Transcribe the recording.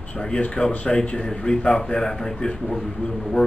So I guess Cullasaja has rethought that. I think this board was willing to work.